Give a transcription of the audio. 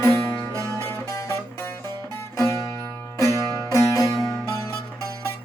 (no speech)